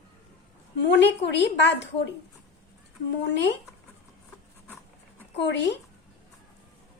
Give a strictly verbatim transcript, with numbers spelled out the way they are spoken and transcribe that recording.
মনে করি বা ধরি, মনে করি।